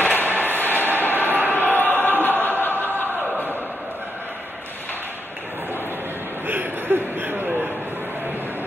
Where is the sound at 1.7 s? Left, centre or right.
Left.